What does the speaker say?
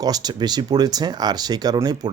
Cost বেশি পড়েছে, আর সেই কারণেই।